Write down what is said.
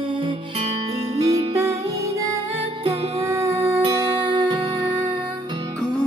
いっぱいだった。